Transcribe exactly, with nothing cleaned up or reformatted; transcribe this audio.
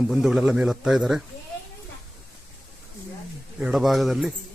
ಬಂಧುಗಳೆಲ್ಲ ಮೇಲೆ ಹತ್ತಾ ಇದ್ದಾರೆ. ಎಡಭಾಗದಲ್ಲಿ.